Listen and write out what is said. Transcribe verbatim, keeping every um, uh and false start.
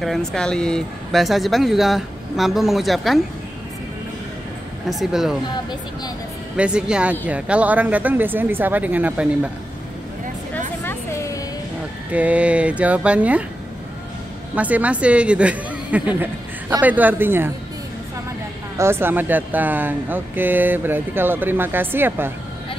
Keren sekali. Bahasa Jepang juga mampu mengucapkan? Masih belum. Masih belum. Uh, basicnya aja sih. Basicnya aja. Kalau orang datang biasanya disapa dengan apa nih, Mbak? Irasshaimase. Oke, jawabannya? Masih-masih gitu. Apa itu artinya? Selamat datang. Oh, selamat datang. Oke, berarti kalau terima kasih apa?